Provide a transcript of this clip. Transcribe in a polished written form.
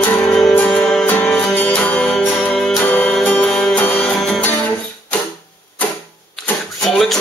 Falling.